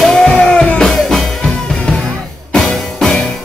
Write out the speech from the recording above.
Bonne année.